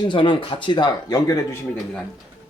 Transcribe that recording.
선은 같이 다 연결해 주시면 됩니다.